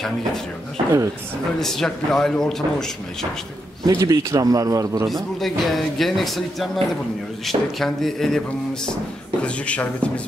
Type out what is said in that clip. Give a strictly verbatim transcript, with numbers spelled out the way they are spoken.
Kendi getiriyorlar. Evet. Öyle sıcak bir aile ortamı oluşturmaya çalıştık. Ne gibi ikramlar var burada? Biz burada e, geleneksel ikramlarda bulunuyoruz. İşte kendi el yapımımız, kızılcık şerbetimiz.